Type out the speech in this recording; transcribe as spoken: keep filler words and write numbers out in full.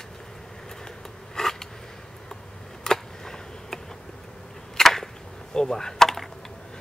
Оба.